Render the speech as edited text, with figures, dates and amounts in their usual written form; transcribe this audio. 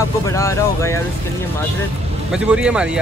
आपको बड़ा आ रहा होगा यार, उसके लिए माजरत, मजबूरी है हमारी।